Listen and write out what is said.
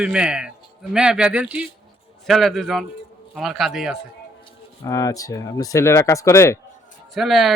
মেয়ে, মেয়ে বিয়া দিলছি, ছেলে দুজন আমার কাঁধেই আছে। আচ্ছা, আপনার ছেলেরা কাজ করে? ছেলে।